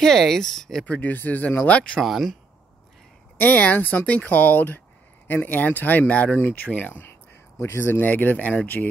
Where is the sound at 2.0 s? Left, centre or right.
Centre.